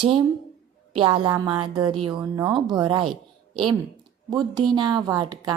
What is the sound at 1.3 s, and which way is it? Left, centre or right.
A woman's voice, centre.